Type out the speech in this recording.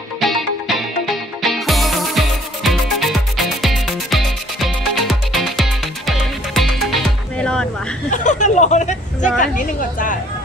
ไม่รอดว่ะ รอเลยจะกัดนิดนึงก่อนจ้า